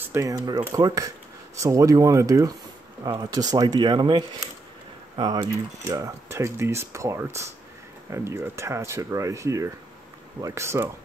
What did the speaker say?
Stand real quick. So what do you want to do? Just like the anime, you take these parts and you attach it right here, like so.